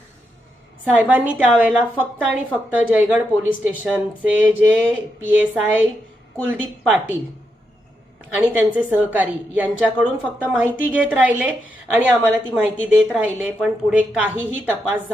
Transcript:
साहेबांनी त्यावेळेला फक्त आणि फक्त जयगड पोलीस स्टेशनचे जे PSI Kuldeep Patil आणि त्यांचे सहकारी यांच्याकडून फक्त माहिती घेत राहिले आणि आम्हाला ती माहिती देत राहिले, पण पुढे काहीही तपास.